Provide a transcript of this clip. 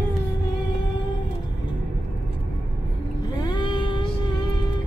(no speech)